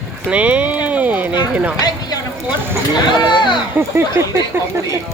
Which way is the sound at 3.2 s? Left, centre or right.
Left.